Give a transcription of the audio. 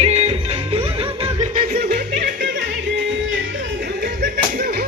तुम्हा बघतच होत्यात गार, तुम्हा बघतच.